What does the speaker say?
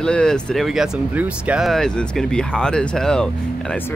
Today we got some blue skies and it's gonna be hot as hell. And I swear